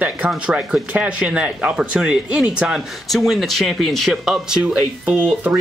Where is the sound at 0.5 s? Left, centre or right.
Centre.